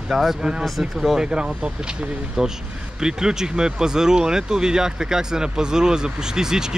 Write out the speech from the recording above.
Да, които не са такова. Бекграунд опит или... Точно. Приключихме пазаруването, видяхте как се напазарува за почти всички.